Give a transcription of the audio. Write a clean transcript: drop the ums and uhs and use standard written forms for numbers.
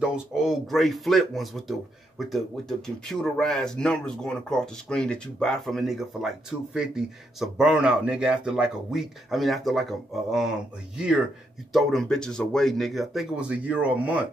Those old gray flip ones with the computerized numbers going across the screen that you buy from a nigga for like $250. It's a burnout, nigga. After like a week, I mean after like a year, you throw them bitches away, nigga. I think it was a year or a month.